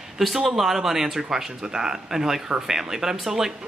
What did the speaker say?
There's still a lot of unanswered questions with that and like her family, but I'm so like,